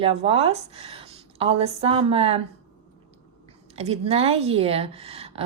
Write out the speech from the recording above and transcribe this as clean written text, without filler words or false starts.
Для вас, але саме від неї.